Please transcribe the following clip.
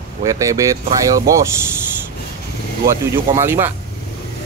WTB Trail Boss 27,5.